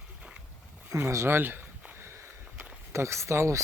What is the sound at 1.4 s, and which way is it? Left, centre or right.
Speech, right.